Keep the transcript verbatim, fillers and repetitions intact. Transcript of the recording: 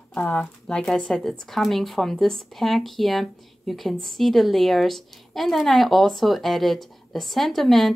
Uh, like I said, it's coming from this pack here. You can see the layers. And then I also added a sentiment.